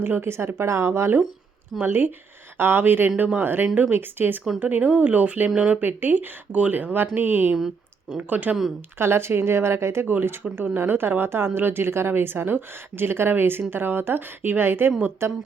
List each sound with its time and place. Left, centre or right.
0.0 s speech: right
1.8 s a woman's voice: right
5.8 s speech: right
9.0 s a woman's voice: right